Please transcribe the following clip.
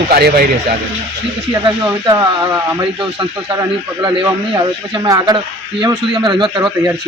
કાર્યવાહી રહેશે આગળ? પછી આગળ જો હવે તો અમારી જો સંતોષકારક પગલાં લેવામાં નહીં આવે તો પછી અમે આગળ પીએમ સુધી અમે રજૂઆત કરવા તૈયાર છીએ.